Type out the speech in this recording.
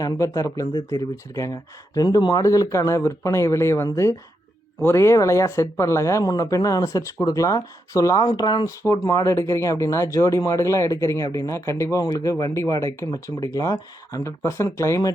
நண்பர் தரப்புலேருந்து தெரிவிச்சிருக்காங்க. ரெண்டு மாடுகளுக்கான விற்பனை விலையை வந்து ஒரே விலையாக செட் பண்ணலங்க, முன்ன பின்ன அனுசரித்து கொடுக்கலாம். So long transport மாடு எடுக்கிறீங்க அப்படின்னா, ஜோடி மாடுகளாக எடுக்கிறீங்க அப்படின்னா கண்டிப்பாக உங்களுக்கு வண்டி வாடகைக்கு மிச்சம் பிடிக்கலாம். 100% கிளைமேட்.